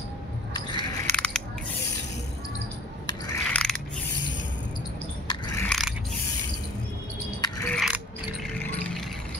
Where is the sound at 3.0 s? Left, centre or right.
Centre.